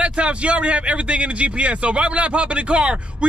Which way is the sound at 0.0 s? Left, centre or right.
Right.